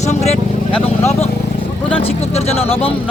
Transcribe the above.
দশম গ্রেড এবং নবম প্রধান শিক্ষকদের যেন নবম।